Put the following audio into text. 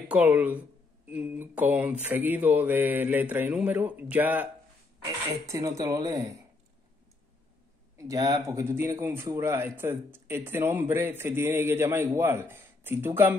Conseguido de letra y número, ya este no te lo lee. Ya, porque tú tienes que configurar este nombre, se tiene que llamar igual. Si tú cambias